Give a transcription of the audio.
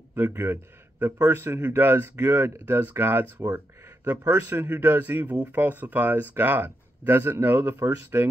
The good. The person who does good does God's work. The person who does evil falsifies God, doesn't know the first thing.